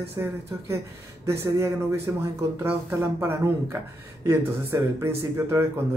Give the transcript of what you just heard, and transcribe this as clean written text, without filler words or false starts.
Ser, esto es que desearía que no hubiésemos encontrado esta lámpara nunca. Y entonces se ve el principio otra vez cuando